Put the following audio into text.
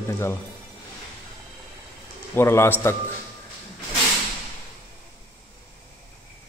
निकालो पूरा लास्ट तक।